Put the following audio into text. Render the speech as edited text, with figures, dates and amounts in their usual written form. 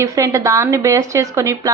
Different దాన్ని base చేసుకొని.